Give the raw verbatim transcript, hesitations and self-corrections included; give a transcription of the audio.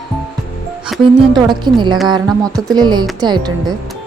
അപ്പോൾ ഇന്ന് ഞാൻ തുടയ്ക്കുന്നില്ല, കാരണം മൊത്തത്തിൽ ലേറ്റ് ആയിട്ടുണ്ട്.